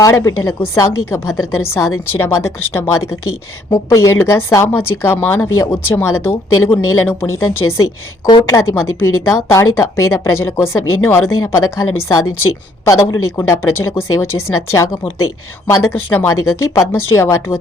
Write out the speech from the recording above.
ఆడబిడ్డలకు సాంఘిక భద్రతను సాధించిన మందకృష్ణ మాదిగకి 30 ఏళ్లుగా సామాజిక మానవీయ ఉద్యమాలతో తెలుగు నేలను పునీతం చేసి కోట్లాది మంది పీడిత, తాడిత పేద ప్రజల కోసం ఎన్నో అరుదైన పథకాలను సాధించి పదవులు లేకుండా ప్రజలకు సేవ చేసిన త్యాగమూర్తి మందకృష్ణ మాదిగకి పద్మశ్రీ అవార్డు.